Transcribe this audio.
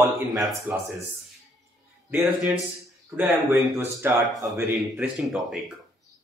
All in maths classes. Dear students, today I am going to start a very interesting topic.